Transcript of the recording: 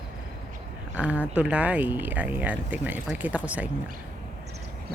Tulay. Ayan, tingnan niyo. Pakikita ko sa inyo.